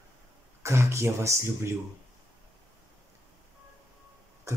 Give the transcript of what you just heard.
Как я вас люблю!